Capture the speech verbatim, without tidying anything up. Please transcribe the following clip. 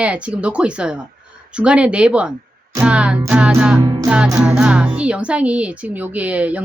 지금 넣고 있어요. 중간에 네 번 딴, 따다, 따다다 이 영상이 지금 여기에.